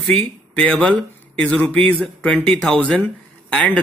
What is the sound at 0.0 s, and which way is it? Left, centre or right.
Speech, centre.